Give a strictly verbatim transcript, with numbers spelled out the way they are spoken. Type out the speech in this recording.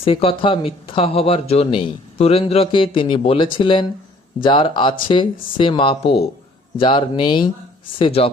সে কথা মিথ্যা হবার জো নেই। সুরেন্দ্রকে তিনি বলেছিলেন, যার আছে সে মাপো, যার নেই সে জপো।